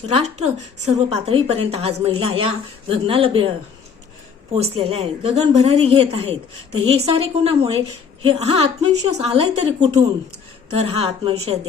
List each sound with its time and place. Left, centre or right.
0.1 s a woman's voice: right
4.6 s a woman's voice: right